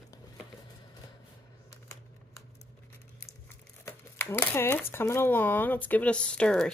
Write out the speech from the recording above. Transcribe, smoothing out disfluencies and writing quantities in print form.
Okay, it's coming along. Let's give it a stir